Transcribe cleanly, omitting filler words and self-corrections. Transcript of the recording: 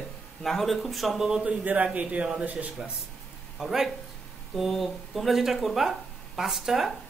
না হলে খুব সম্ভবত ঈদের আগে এটাই আমাদের শেষ ক্লাস। অলরাইট, তো তোমরা যেটা করবা, পাঁচটা।